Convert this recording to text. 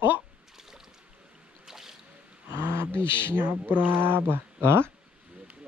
Ó. Ah, bichinha braba. Hã?